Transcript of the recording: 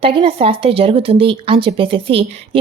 తగిన శాస్తి జరుగుతుంది అని చెప్పేసేసి.